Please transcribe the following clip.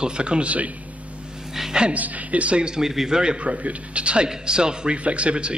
Fecundity. Hence, it seems to me to be very appropriate to take self-reflexivity